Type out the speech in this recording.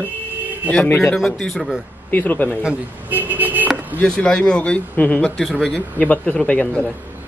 ये प्रिंट में 30 रुपए में। 30 रुपए में। हाँ जी। ये सिलाई में हो गई 32 रुपए की। ये 32 रुपए के अंदर है।